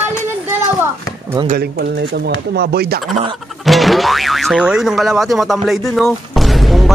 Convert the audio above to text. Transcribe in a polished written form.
Ng dalawa. Ang galing pala na ito mga to, mga boy dakma. So ayun, ang kalapati matamlay dun, oh. Kung